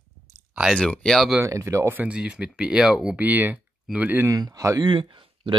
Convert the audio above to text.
Also Erbe, entweder offensiv mit BR, OB, 0 in, HÜ oder